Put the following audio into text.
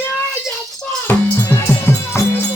அப்பா.